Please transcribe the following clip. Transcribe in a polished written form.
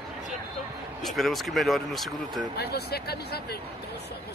Esperamos que melhore no segundo tempo. Mas você é camisa verde, então eu sou.